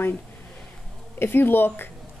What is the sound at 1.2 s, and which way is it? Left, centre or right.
Speech, left.